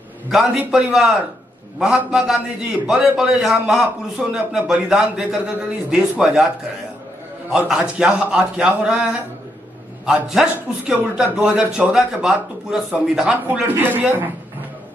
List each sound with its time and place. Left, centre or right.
0.7 s a man's voice: centre
4.2 s a man's voice: centre
4.5 s a man's voice: centre
7.4 s a man's voice: centre
13.7 s a man's voice: right